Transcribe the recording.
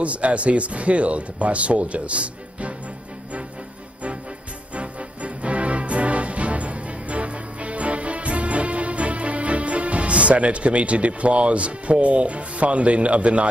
As he is killed by soldiers. Senate committee deplores poor funding of the